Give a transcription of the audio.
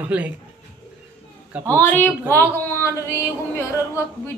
अरे भगवान रे, एगो मेहररुआ।